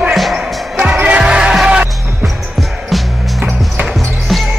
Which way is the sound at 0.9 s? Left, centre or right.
Right.